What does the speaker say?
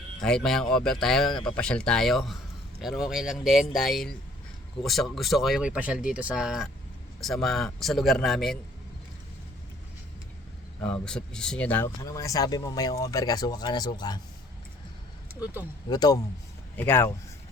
Kahit may hangover tayo, napapasyal tayo. Pero okay lang din dahil gusto ko yung ipasyal dito sa lugar namin. Oh, gusto niyo daw. Ano masasabi mo may hangover ka, suka ka na suka? Gutom. Gutom. Ikaw.